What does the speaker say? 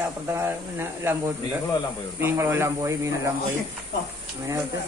അപ്പുറത്തെ പിന്നെ എല്ലാം പോയിട്ടുണ്ട്. മീൻകുളമെല്ലാം പോയി, മീനെല്ലാം പോയി. അങ്ങനെ.